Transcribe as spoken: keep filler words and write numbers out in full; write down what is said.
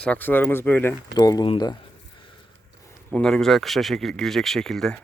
Saksılarımız böyle dolduğunda. Bunları güzel kışa şekil, girecek şekilde.